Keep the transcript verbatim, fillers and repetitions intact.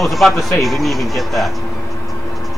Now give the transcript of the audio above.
Was about to say, you didn't even get that.